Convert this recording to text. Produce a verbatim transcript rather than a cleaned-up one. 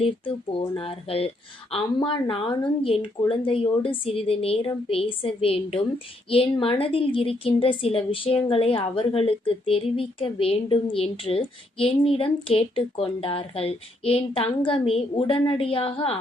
சிலிர்த்து போனார்கள். அம்மா, நானும் என் குழந்தையோடு சிறிது நேரம் பேச வேண்டும். என் மனதில் இருக்கின்ற சில விஷயங்களை அவர்களுக்கு தெரிவிக்க வேண்டும் என்று என்னிடம் கேட்டுக்கொண்டார்கள். என் தங்கமே, உடனடியாக.